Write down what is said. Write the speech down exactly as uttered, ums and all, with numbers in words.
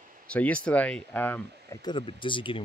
So yesterday, um, I got a bit dizzy getting